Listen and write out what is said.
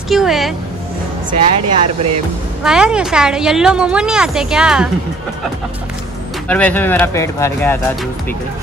क्यों है? सैड यार प्रेम। Why are you sad? Yellow momo नहीं आते क्या? और वैसे भी मेरा पेट भर गया था जूस पी के।